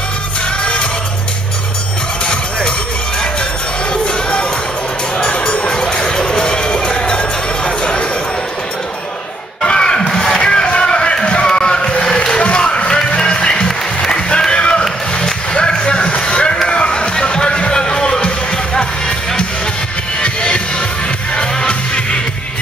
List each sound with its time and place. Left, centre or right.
3.9 s music: left
5.7 s bow-wow: left
6.2 s a sound: left
7.0 s music: left
9.6 s a sound: left
9.9 s music: centre
10.3 s a sound: left
13.1 s music: left
15.1 s music: left